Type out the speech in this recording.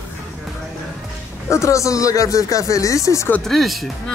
Eu trouxe um lugar pra você ficar feliz, você ficou triste?